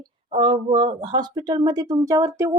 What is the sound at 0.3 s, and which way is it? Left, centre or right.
Speech, right.